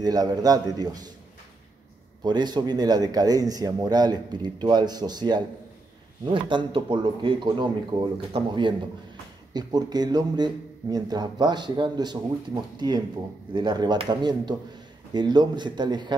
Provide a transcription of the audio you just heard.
De la verdad de Dios. Por eso viene la decadencia moral, espiritual, social. No es tanto por lo que es económico o lo que estamos viendo, es porque el hombre, mientras va llegando esos últimos tiempos del arrebatamiento, el hombre se está alejando.